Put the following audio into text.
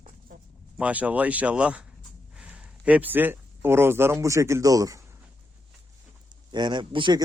Maşallah, inşallah hepsi horozların bu şekilde olur. Yani bu şekilde.